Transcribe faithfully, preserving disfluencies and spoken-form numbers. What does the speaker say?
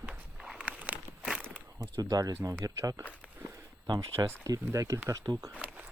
Ось тут далі знов гірчак. Там ще декілька штук.